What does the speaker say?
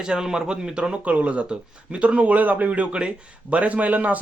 चॅनलमार्फत मित्रांनो कळवलं जातं. मित्रांनो, वळूयात आपल्या व्हिडिओकडे. बऱ्याच महिलांना असं